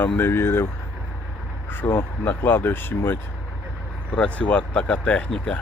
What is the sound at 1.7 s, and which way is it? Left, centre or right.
Speech, left.